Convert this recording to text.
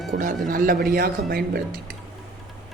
கூடாது, நல்லபடியாக பயன்படுத்திக்க.